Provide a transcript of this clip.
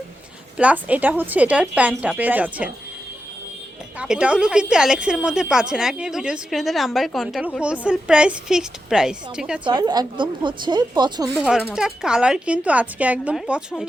Plus এটা হচ্ছে এটার প্যান্টটা পেয়ে যাচ্ছেন। এটাগুলো কিন্তু অ্যালেক্সের মধ্যে পাচ্ছেন। একদম ভিডিও স্ক্রিনে number contact, wholesale price, fixed price, ঠিক আছে? একদম হচ্ছে পছন্দ হওয়ার মতো কালার কিন্তু আজকে একদম পছন্দ।